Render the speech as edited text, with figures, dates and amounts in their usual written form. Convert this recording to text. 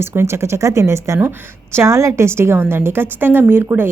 వేసుకొని చకచకా తినేస్తాను. చాలా టేస్టీగా ఉందండి. ఖచ్చితంగా మీరు కూడా.